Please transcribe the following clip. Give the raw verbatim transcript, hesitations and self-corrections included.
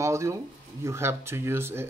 Module, you have to use